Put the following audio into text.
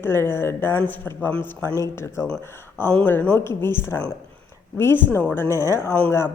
Dance performance பண்ணிக்கிட்டு இருக்கவங்க அவங்கள நோக்கி வீசுகிறாங்க. வீசின உடனே அவங்க.